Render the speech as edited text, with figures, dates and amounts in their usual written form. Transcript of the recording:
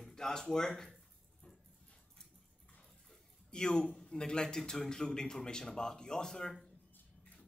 Does work. You neglected to include information about the author.